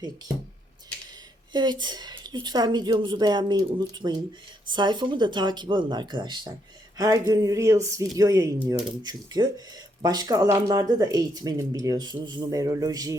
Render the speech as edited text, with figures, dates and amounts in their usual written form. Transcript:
Peki. Evet, lütfen videomuzu beğenmeyi unutmayın. Sayfamı da takip alın arkadaşlar. Her gün Reels video yayınlıyorum çünkü. Başka alanlarda da eğitmenim biliyorsunuz. Numeroloji,